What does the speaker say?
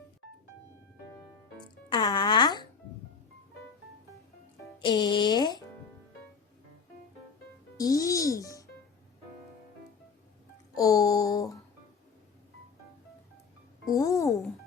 A, E, I, O, U.